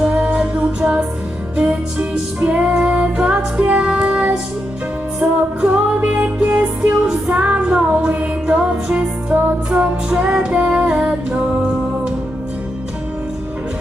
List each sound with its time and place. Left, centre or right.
0.1 s music: centre